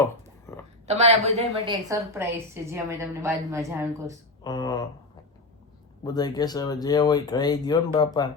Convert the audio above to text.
તમારા બધા માટે એક સરપ્રાઈઝ છે, જે અમે તમને બાદમાં જાણ કરશું. હા, બધા કહેશે હવે જે હોય કહી દ્યો ને બાપા.